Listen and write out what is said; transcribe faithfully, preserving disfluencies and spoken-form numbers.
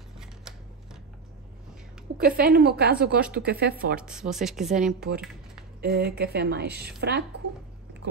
O café, no meu caso, eu gosto do café forte. Se vocês quiserem pôr uh, café mais fraco,